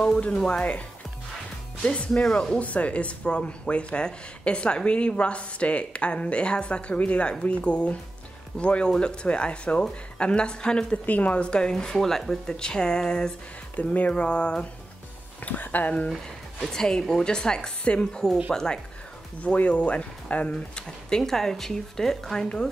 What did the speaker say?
Gold and white. This mirror also is from Wayfair. It's like really rustic and it has like a really like regal, royal look to it, I feel. And that's kind of the theme I was going for, like with the chairs, the mirror, the table, just like simple but like royal, and I think I achieved it, kind of.